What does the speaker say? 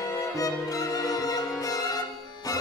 (no speech)